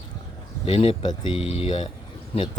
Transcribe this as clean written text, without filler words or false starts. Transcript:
လေးနှစ်ပတ်သီးရဲ့နှစ်